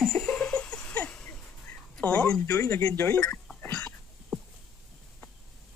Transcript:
Oh? Nag-enjoy, nag-enjoy.